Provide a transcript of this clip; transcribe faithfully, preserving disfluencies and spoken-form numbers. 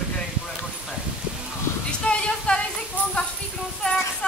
Jako špek. Když to viděl starý Zikmund, zašpíknul se jak.